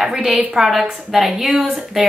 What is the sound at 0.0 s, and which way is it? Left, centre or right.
Speech, centre.